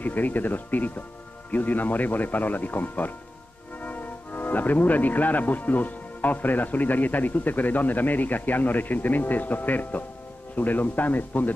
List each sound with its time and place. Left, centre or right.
0.0 s speech: left